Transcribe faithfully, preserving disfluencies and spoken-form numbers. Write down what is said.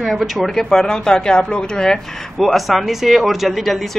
है वो छोड़ के पढ़ रहा हूँ ताकि आप लोग जो है वो आसानी से और जल्दी जल्दी से।